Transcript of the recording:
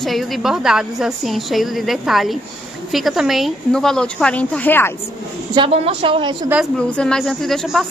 Cheio de bordados, assim, cheio de detalhe. Fica também no valor de R$ 40. Já vou mostrar o resto das blusas, mas antes deixa eu passar.